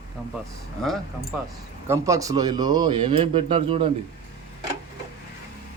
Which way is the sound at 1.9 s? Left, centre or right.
Centre.